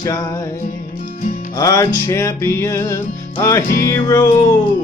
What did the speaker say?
Sky, our champion, our hero.